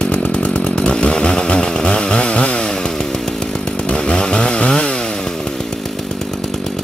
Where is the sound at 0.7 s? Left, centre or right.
Left.